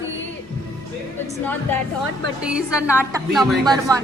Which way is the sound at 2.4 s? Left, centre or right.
Centre.